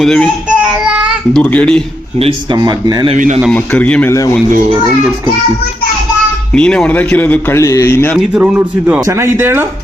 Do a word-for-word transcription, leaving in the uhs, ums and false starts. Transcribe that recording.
ದೇವಿ ದುರ್ಗೇಡಿ. Guys, ನಮ್ಮ ಜ್ಞಾನವಿನ ನಮ್ಮ ಕರ್ಗೆ ಮೇಲೆ ಒಂದು ರೌಂಡ್ ಹೊಡ್ಸ್ಕೊಬೇಕು. ನೀನೇ ಹೊಡೆದಾಕಿರೋದು ಕಳ್ಳಿ, ಇನ್ಯಾರ ರೌಂಡ್ ಹೊಡ್ಸಿದ್ದು? ಚೆನ್ನಾಗಿದೆ ಹೇಳು.